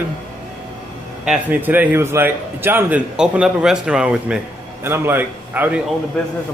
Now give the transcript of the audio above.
Asked me today, he was like, Jonathan, open up a restaurant with me. And I'm like, I already own the business.